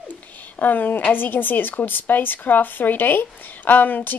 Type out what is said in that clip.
As you can see, it's called Spacecraft 3D. To